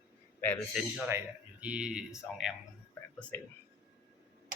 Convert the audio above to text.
8%เท่าไหร่เนี่ยอยู่ที่2แอมป์8%